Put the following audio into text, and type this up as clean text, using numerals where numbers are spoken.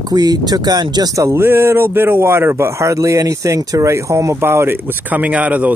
We took on just a little bit of water, but hardly anything to write home about. It was coming out of those